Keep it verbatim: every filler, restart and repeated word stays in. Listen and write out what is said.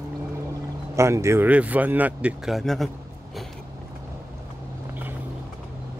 On the river, not the canal.